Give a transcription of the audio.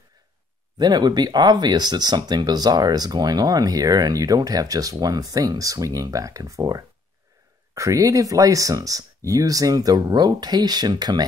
Then it would be obvious that something bizarre is going on here and you don't have just one thing swinging back and forth. Creative license using the rotation command.